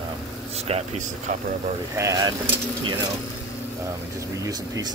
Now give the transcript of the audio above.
Scrap pieces of copper I've already had, you know, and just reusing pieces.